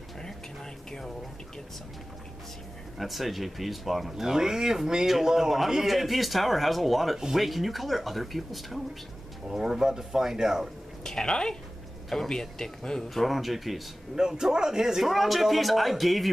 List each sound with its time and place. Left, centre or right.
3.0 s a man's voice: centre
4.2 s a man's voice: centre
7.2 s speech: centre
7.4 s a man's voice: centre
9.5 s speech: centre
11.1 s speech: centre
13.1 s a man's voice: centre
14.1 s a man's voice: centre